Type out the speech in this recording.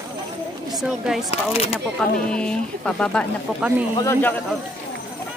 So guys, pauwi na po kami. Pababa na po kami.